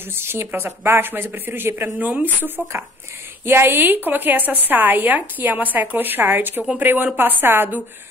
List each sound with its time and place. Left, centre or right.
0.1 s a woman's voice: right